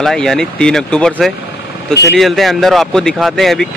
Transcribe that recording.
है, यानी 3 अक्टूबर से। तो चलिए चलते हैं अंदर और आपको दिखाते हैं अभी।